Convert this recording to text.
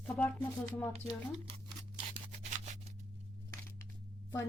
Kabartma tozumu atıyorum.